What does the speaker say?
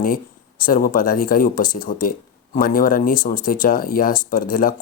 सर्व पदाधिकारी उपस्थित होते. मान्यवरांनी संस्थेच्या या स्पर्धेला.